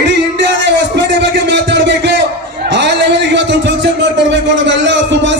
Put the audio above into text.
ಇಡೀ ಇಂಡಿಯಾನೇ ಹೊಸಪೇಟೆ ಬಗ್ಗೆ ಮಾತಾಡಬೇಕು. ಆ ಲೆವೆಲ್ಗೆ ಇವತ್ತೊಂದು ಫಂಕ್ಷನ್ ಮಾಡ್ಕೊಡ್ಬೇಕು ನಮ್ಮೆಲ್ಲ.